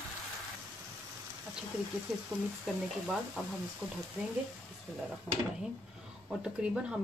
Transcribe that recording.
अच्छे तरीके से इसको मिक्स करने के बाद अब हम इसको ढक देंगे। बिस्मिल्लाहिर्रहमानिर्रहीम। और तकरीबन हम